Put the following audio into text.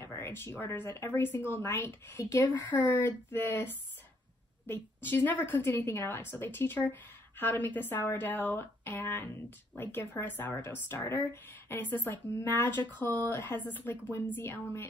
Ever. And she orders it every single night. They give her this, she's never cooked anything in her life, so they teach her how to make the sourdough and like give her a sourdough starter. And it's this like magical, it has this like whimsy element.